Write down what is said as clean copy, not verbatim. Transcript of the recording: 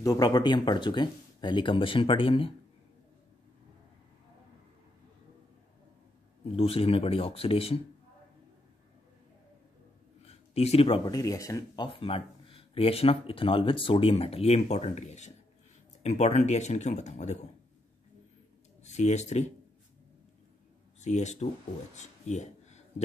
दो प्रॉपर्टी हम पढ़ चुके हैं, पहली कंबशन पढ़ी हमने, दूसरी हमने पढ़ी ऑक्सीडेशन, तीसरी property reaction of ethanol with sodium metal. ये important reaction है। इंपॉर्टेंट रिएक्शन क्यों बताऊंगा, देखो CH3 CH2OH ये है।